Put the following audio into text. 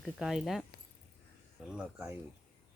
Coil. நல்லா காய்.